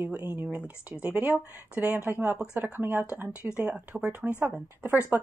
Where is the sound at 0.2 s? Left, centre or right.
Right.